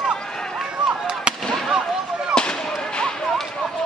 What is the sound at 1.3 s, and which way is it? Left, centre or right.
Fireworks, right.